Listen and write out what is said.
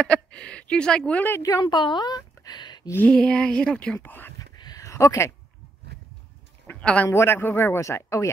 She's like, will it jump off? Yeah, it'll jump off. Okay. Where was I? Oh, yeah.